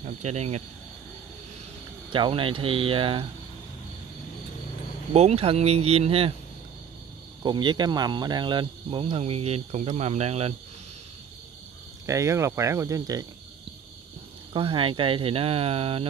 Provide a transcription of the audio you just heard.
Ngọc trai đen nghịch. Chậu này thì bốn thân nguyên zin ha, cùng với cái mầm nó đang lên, bốn thân nguyên zin cùng cái mầm đang lên. Cây rất là khỏe cô chú anh chị. Có hai cây thì nó.